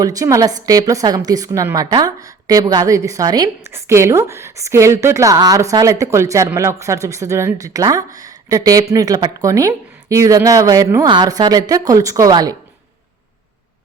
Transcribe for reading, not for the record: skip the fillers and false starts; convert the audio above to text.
కొలిచి మళ్ళీ టేప్లో సగం తీసుకున్నాను అనమాట. టేప్ కాదు ఇది, సారీ, స్కేల్తో ఇట్లా 6 సార్లు అయితే కొలిచారు. మళ్ళీ ఒకసారి చూపిస్తే చూడండి, ఇట్లా ఇట్లా టేప్ను ఇట్లా పట్టుకొని ఈ విధంగా వైర్ను 6 సార్లు అయితే కొలుచుకోవాలి.